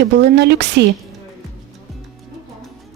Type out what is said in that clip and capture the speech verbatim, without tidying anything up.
Були на люксі.